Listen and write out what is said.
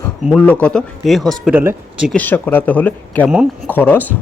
মূল্য কত, এই হসপিটালে চিকিৎসা করাতে হলে কেমন খরচ।